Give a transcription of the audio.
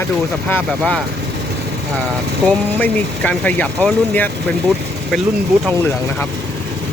ดูสภาพแบบว่า กลมไม่มีการขยับเพราะว่ารุ่นนี้เป็นบูชเป็นรุ่นบูชทองเหลืองนะครับ